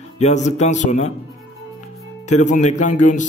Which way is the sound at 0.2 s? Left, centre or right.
Left.